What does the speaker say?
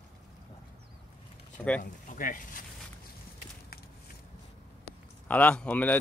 OK。 OK。好了，我们的。